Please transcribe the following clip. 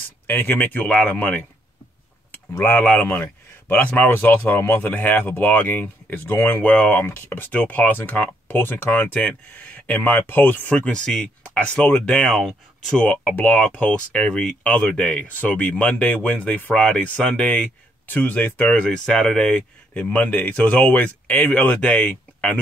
And it can make you a lot of money. A lot, a lot of money. But that's my results for a month and a half of blogging. It's going well. I'm still posting content. And my post frequency, I slowed it down to a blog post every other day. So it'll be Monday, Wednesday, Friday, Sunday, Tuesday, Thursday, Saturday, then Monday. So it's always every other day.